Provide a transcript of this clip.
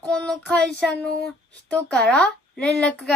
この会社の人から連絡が。